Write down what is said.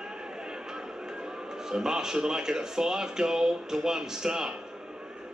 So Marshall to make it a 5-goal to 1 start.